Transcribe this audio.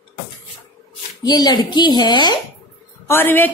ये लड़की है और वे।